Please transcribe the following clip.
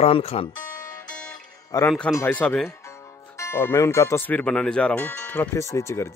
अरहान खान भाई साहब हैं और मैं उनका तस्वीर बनाने जा रहा हूँ। थोड़ा फेस नीचे कर।